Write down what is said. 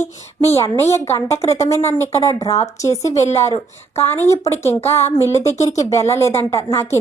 మీ అన్నయ్య గంట క్రితమే నన్ను ఇక్కడ డ్రాప్ చేసి వెళ్ళారు, కానీ ఇప్పటికింకా మిల్లు దగ్గరికి వెళ్ళలేదంట. నాకు.